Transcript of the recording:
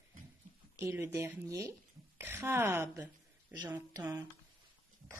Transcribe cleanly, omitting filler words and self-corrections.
Et le dernier, crabe. J'entends.